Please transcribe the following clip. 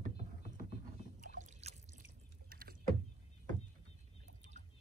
(no speech)